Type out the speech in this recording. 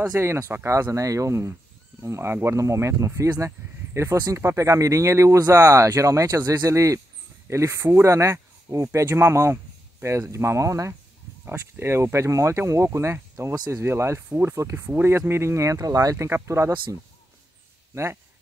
Fazer aí na sua casa, né? Eu agora no momento não fiz, né? Ele falou assim que para pegar mirim ele usa, geralmente às vezes ele fura, né? O pé de mamão. Pé de mamão, né? Acho que o pé de mamão ele tem um oco, né? Então vocês vê lá, ele fura, falou que fura e as mirim entram lá, ele tem capturado assim, né?